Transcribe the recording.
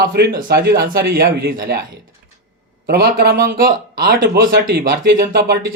आफरीन साजिद अन्सारी या विजयी झाल्या आहेत. प्रभाग क्रमांक 8 ब साठी भारतीय जनता पार्टीचे.